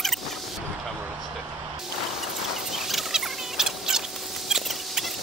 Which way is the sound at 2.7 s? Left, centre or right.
Centre.